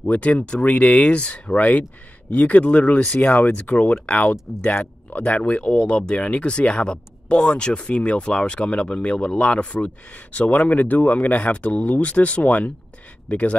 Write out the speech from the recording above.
Within 3 days, right, you could literally see how it's growing out that way all up there. And you can see I have a bunch of female flowers coming up and male, but a lot of fruit. So what I'm going to do, I'm going to have to lose this one because